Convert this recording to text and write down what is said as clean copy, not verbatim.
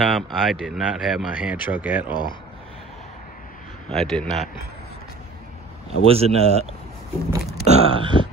Time I did not have my hand truck at all. I did not. I wasn't.